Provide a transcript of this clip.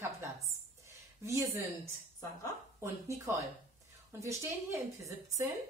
Platz. Wir sind Sarah und Nicole. Und wir stehen hier im P17.